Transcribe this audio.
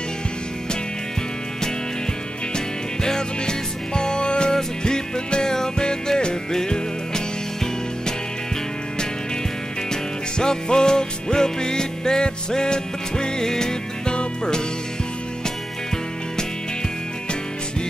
And there'll be some boys keeping them in their beer. And some folks will be dancing between the numbers. See.